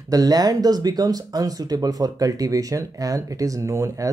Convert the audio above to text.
The land thus becomes unsuitable for cultivation and it is known as